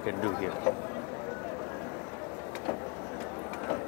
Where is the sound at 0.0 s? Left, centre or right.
Left.